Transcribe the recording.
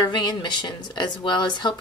Serving in missions, as well as helping.